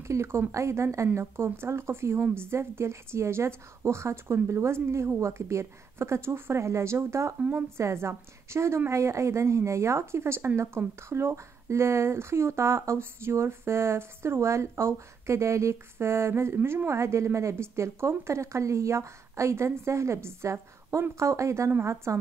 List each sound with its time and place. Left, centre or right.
0.0 s a woman's voice: right